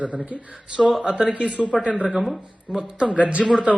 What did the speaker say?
అతనికి. సో అతనికి సూపర్ 10 రకము మొత్తం గజ్జి ముడత.